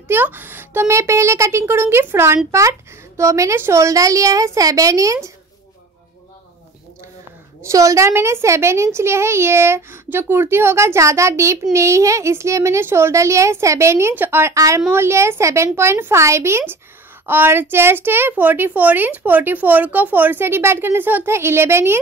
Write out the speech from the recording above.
हो। तो मैं पहले कटिंग करूंगी फ्रंट पार्ट। तो मैंने शोल्डर लिया है 7 इंच, शोल्डर मैंने 7 इंच लिया है। ये जो कुर्ती होगा ज़्यादा डीप नहीं है, इसलिए मैंने शोल्डर लिया है 7 इंच और आर्म होल लिया है 7.5 इंच और चेस्ट है 44 इंच। 44 को 4 से डिवाइड करने से होता है 11 इंच।